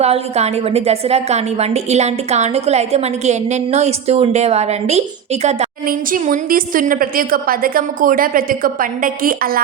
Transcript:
దీపావళికి కానివ్వండి, దసరా కానివ్వండి, ఇలాంటి కానుకలు అయితే మనకి ఎన్నెన్నో ఇస్తూ ఉండేవారండి. ఇక దాని నుంచి ముందిస్తున్న ప్రతి ఒక్క పథకం కూడా ప్రతి ఒక్క పండక్కి అలా.